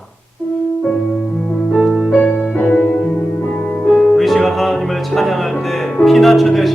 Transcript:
우리 시간 하나님을 찬양할 때 피난처 되신.